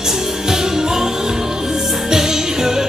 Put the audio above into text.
To the ones they hurt.